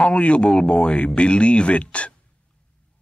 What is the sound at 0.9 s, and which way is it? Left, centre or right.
Speech, left.